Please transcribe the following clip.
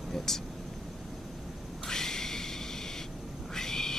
It.